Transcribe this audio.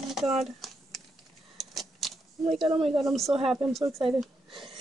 Oh my god. Oh my god, oh my god, I'm so happy, I'm so excited.